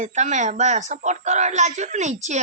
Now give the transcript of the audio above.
તમે સપોર્ટ કરો એટલે આ ચૂંટણી જ છે.